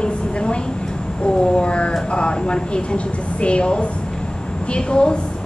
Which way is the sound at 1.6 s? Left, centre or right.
Left.